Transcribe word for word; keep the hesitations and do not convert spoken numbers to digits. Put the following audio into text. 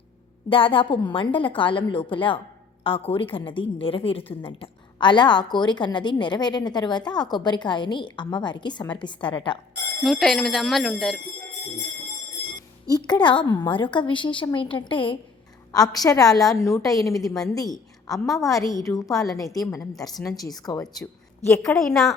దాదాపు మండల కాలం లోపల ఆ కోరిక అన్నది నెరవేరుతుందంట. అలా ఆ కోరిక అన్నది నెరవేరిన తర్వాత ఆ కొబ్బరికాయని అమ్మవారికి సమర్పిస్తారట. నూట ఎనిమిది అమ్మలు ఉండారు. ఇక్కడ మరొక విశేషం ఏంటంటే అక్షరాల నూట ఎనిమిది మంది అమ్మవారి రూపాలనైతే మనం దర్శనం చేసుకోవచ్చు. ఎక్కడైనా.